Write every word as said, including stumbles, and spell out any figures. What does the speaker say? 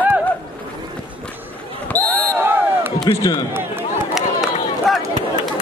उत्कृष्ट।